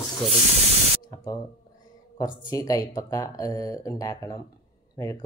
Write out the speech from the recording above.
അപ്പോൾ കുറച്ച് കയ്പ്പക്ക ഉണ്ടാക്കണം. മെഴുക്ക്.